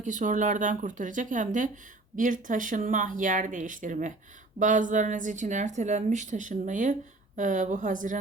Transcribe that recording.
Sorulardan kurtaracak hem de bir taşınma, yer değiştirme. Bazılarınız için ertelenmiş taşınmayı bu Haziran